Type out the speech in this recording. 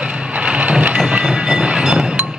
(no speech)